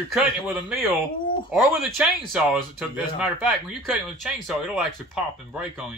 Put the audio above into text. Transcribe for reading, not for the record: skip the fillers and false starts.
You're cutting it with a mill or with a chainsaw. As a matter of fact, when you're cutting it with a chainsaw, it'll actually pop and break on you.